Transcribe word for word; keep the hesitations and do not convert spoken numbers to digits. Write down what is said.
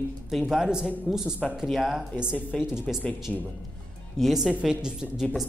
Tem vários recursos para criar esse efeito de perspectiva. E esse efeito de, de perspectiva